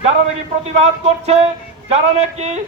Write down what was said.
যারা নাকি প্রতিবাদ করছে, যারা নাকি।